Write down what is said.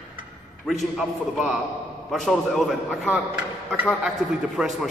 Reaching up for the bar, my shoulders are elevated. I can't actively depress my